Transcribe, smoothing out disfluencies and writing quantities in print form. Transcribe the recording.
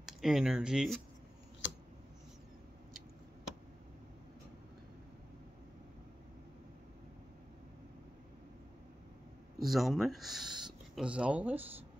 Energy. Zelmis? Zealous?